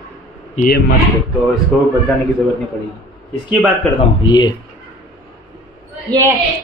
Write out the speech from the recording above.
ये मस्त है, तो इसको बदलाने की ज़रूरत नहीं पड़ेगी। इसकी बात करता हूँ, ये।